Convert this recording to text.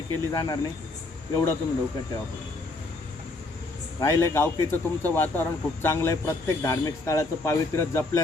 केली जाणार नाही, एवढं तुम्ही डोक्यात ठेवा. फक्त राहिले गावकीचं तुमचं वातावरण खूप चांगलं आहे. प्रत्येक धार्मिक स्थळाचं पावित्र्य जपलं.